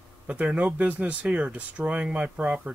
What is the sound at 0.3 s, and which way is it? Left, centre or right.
Speech, centre.